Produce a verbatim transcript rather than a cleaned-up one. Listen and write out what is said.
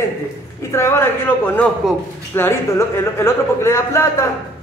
Y Tragavara, que yo lo conozco clarito, el, el, el otro porque le da plata.